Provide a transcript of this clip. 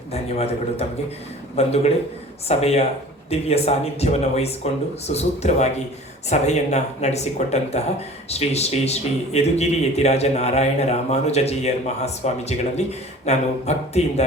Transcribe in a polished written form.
ಧನ್ಯವಾದಗಳು ತಮಗೆ. ಬಂಧುಗಳೇ, ಸಭೆಯ ದಿವ್ಯ ಸಾನ್ನಿಧ್ಯವನ್ನು ವಹಿಸಿಕೊಂಡು ಸುಸೂತ್ರವಾಗಿ ಸಭೆಯನ್ನು ನಡೆಸಿಕೊಟ್ಟಂತಹ ಶ್ರೀ ಶ್ರೀ ಶ್ರೀ ಯದುಗಿರಿ ಯತಿರಾಜ ನಾರಾಯಣ ರಾಮಾನುಜ ಜೀಯರ್ ಮಹಾಸ್ವಾಮೀಜಿಗಳಲ್ಲಿ ನಾನು ಭಕ್ತಿಯಿಂದ.